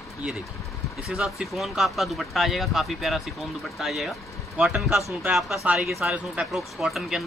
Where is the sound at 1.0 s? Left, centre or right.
Centre.